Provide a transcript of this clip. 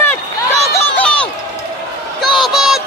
Go, go, go! Go, Bud!